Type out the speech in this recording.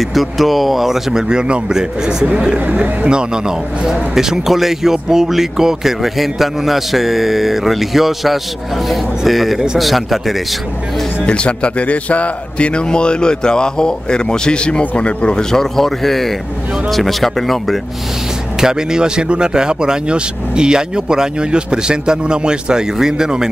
Instituto, ahora se me olvidó el nombre. No, no, no. Es un colegio público que regentan unas religiosas, Santa Teresa. El Santa Teresa tiene un modelo de trabajo hermosísimo con el profesor Jorge, se me escapa el nombre, que ha venido haciendo una tarea por años y año por año ellos presentan una muestra y rinden homenaje.